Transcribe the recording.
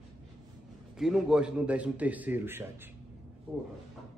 Quem não gosta de um 13º, chat? Porra.